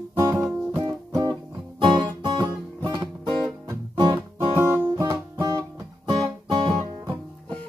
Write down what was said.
(no speech)